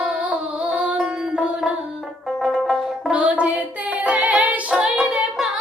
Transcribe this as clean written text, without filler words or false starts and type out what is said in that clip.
বন্ধু না ব্রজেতে রে সৈরে।